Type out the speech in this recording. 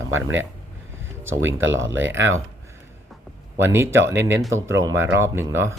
3 วันมาเนี่ย สวิงตลอดเลยอ้าว วันนี้เจาะเน้นๆตรงๆมารอบหนึ่งเนาะ